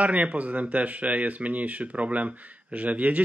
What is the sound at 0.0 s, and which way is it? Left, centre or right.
Speech, right.